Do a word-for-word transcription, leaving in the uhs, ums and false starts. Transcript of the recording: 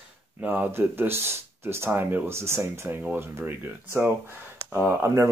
No, th- this, this time it was the same thing. It wasn't very good. So uh, I'm never